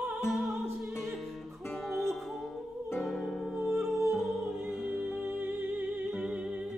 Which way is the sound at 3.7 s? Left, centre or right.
Right.